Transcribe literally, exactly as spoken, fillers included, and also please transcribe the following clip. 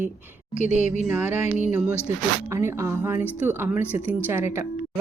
దేవి నారాయణి నమోస్తుతే అని ఆహ్వానిస్తూ అమ్మని స్తుతించారట.